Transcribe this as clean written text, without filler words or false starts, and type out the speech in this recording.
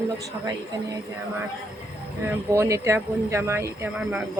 লোক সবাই এখানে। যে আমার বোন, এটা বোন জামাই, এটা আমার মা।